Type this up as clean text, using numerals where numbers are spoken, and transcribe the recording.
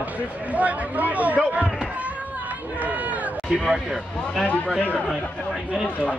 Go! Keep it right there. Keep it right there. Like 20 minutes over.